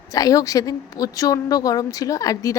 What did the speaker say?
যাই হোক, সেদিন প্রচণ্ড গরম ছিল। আর দিদা।